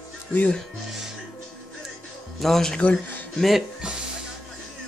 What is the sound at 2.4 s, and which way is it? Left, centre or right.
Speech, centre.